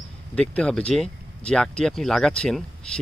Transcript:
দেখতে হবে যে আখটি আপনি লাগাচ্ছেন।